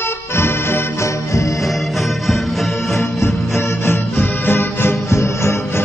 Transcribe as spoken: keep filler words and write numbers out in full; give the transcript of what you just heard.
(no speech)